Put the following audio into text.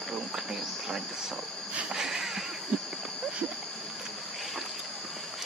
រួមគ្នាបំផ្លាញកសល។